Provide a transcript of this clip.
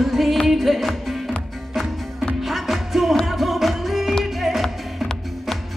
Believe it. I got to have a believe it.